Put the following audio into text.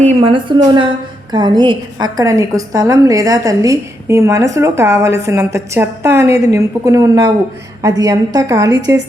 నీ మనసులోనా? కానీ అక్కడ నీకు స్థలం లేదా తల్లి? నీ మనసులో కావలసినంత చెత్త అనేది నింపుకుని ఉన్నావు. అది ఎంత ఖాళీ చేస్తే.